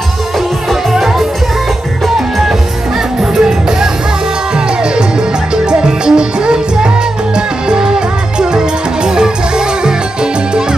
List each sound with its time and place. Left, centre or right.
3.3 s music: centre
5.7 s music: right